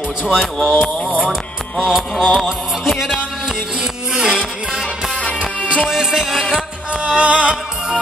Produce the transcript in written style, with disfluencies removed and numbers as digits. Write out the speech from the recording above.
ช่วยวอนขอพรให้ดังอีกที ช่วยเสกคาถา